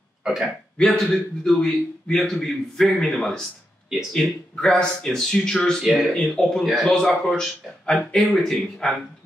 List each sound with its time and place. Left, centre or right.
0.2 s hiccup: centre
0.7 s a man's voice: centre